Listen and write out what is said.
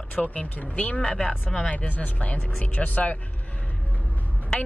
Talking to them about some of my business plans, etc. So I